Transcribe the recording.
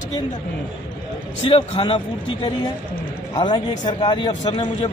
के अंदर सिर्फ खाना पूर्ति करी है। हालांकि एक सरकारी अफसर ने मुझे।